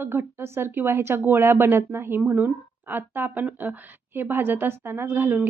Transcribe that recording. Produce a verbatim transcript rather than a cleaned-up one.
घट्टसर किंवा ह्याच्या गोळ्या बनत नाही, म्हणून आत्ता आपण हे भाजत असतानाच घालून.